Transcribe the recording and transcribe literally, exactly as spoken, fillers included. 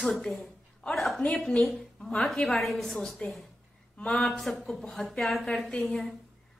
होते हैं और अपने अपने माँ के बारे में सोचते हैं। माँ आप सबको बहुत प्यार करते हैं।